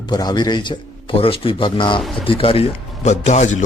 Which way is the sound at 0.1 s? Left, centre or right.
Centre.